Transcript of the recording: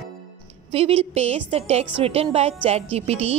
We will paste the text written by ChatGPT.